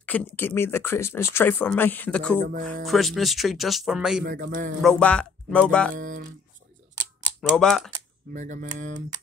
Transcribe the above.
Can you get me the Christmas tree for me? The cool Christmas tree just for me. Mega Man. Robot. Robot. Man. Robot. Mega Man.